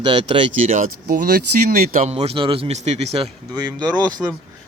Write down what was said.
Де третій ряд повноцінний, там можна розміститися двоїм дорослим.